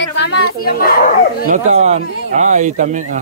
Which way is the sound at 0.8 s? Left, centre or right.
Left.